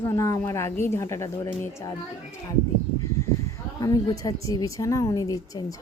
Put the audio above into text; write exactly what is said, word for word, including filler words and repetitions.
না, আমার আগেই ঝাঁটাটা ধরে নিয়ে চার ঝাড় দিই। আমি গুছাচ্ছি বিছানা, উনি দিচ্ছেন।